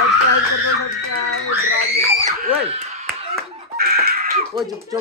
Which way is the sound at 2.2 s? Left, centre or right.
Right.